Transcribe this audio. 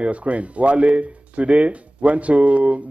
Your screen. Wale today went to